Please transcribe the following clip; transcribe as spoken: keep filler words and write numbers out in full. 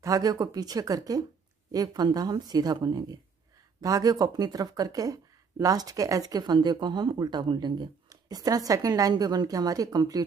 धागे को पीछे करके एक फंदा हम सीधा बुनेंगे। धागे को अपनी तरफ करके लास्ट के एज के फंदे को हम उल्टा बुन लेंगे। इस तरह सेकंड लाइन भी बन के हमारी कंप्लीट।